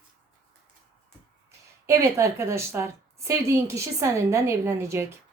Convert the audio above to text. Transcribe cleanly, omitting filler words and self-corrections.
Evet arkadaşlar, sevdiğin kişi seninle evlenecek.